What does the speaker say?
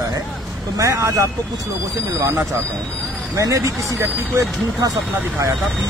है। तो मैं आज आपको कुछ लोगों से मिलवाना चाहता हूँ। मैंने भी किसी व्यक्ति को एक झूठा सपना दिखाया था।